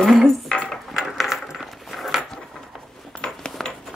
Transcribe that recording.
Goodness.